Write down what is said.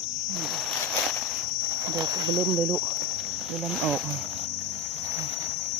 ดอกเริ่มเลยลูก เวลามันออก